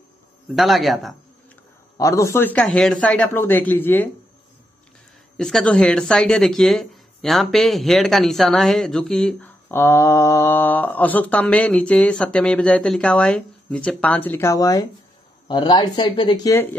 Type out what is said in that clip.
डाला गया था। और दोस्तों इसका हेड साइड आप लोग देख लीजिए, इसका जो हेड साइड है देखिए यहाँ पे हेड का निशाना है जो कि अशोक स्तंभ है, नीचे सत्यमेव जयते लिखा हुआ है, नीचे 5 लिखा हुआ है। और राइट साइड पे देखिए।